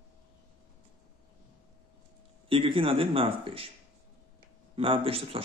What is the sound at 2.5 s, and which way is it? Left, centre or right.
Speech, right.